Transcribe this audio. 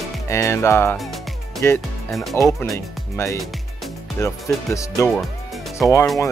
and get an opening made that'll fit this door. So what I want